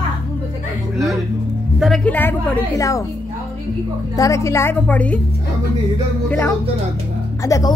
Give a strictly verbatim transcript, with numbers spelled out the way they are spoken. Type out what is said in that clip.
तोरा खिलाए को पड़ी, खिलाओ, तारा खिलाए को पड़ी, खिलाओ। आ देखो।